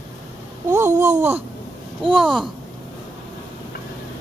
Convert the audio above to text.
우와, 우와, 우와. 우와.